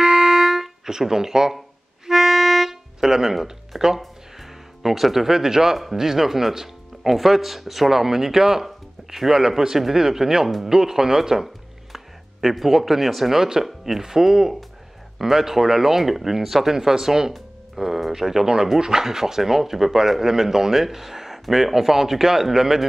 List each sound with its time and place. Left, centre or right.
0.0 s music: centre
0.8 s speech: centre
2.0 s music: centre
2.7 s speech: centre
4.0 s music: centre
5.9 s speech: centre
11.4 s speech: centre